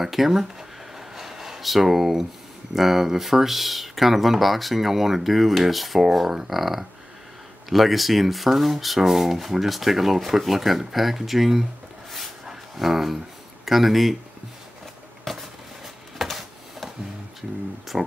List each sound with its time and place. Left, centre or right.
0.0 s a sound: centre
2.7 s speech: centre
12.4 s dog: centre
13.7 s speech: centre
15.3 s a sound: centre
17.4 s speech: centre